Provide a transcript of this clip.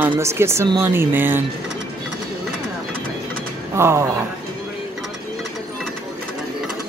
Let's get some money, man. Oh.